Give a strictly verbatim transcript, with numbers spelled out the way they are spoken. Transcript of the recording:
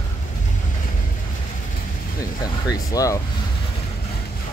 This thing's getting pretty slow.